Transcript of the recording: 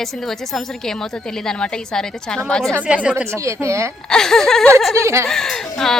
చేసింది. వచ్చే సంవత్సరంకి ఏమవుతుందో తెలియదు అనమాట. ఈసారి అయితే చాలా బాగా జరిగింది.